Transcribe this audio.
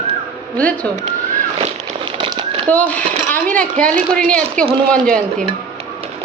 বুঝেছো তো? আমি না খেয়ালই করিনি আজকে হনুমান জয়ন্তী।